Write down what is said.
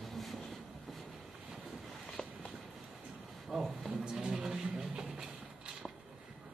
Oh.